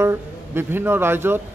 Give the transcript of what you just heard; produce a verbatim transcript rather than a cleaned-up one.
বিভিন্ন ৰাজ্যত।